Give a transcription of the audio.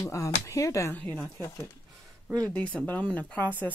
Hair down here, and I kept it really decent, but I'm in the process.